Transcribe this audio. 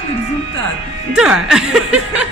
Результат. Да.